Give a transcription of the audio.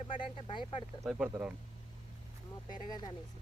అంటే భయపడతారు. భయపడతారు, అవును. అమ్మో పెరగదనేసి.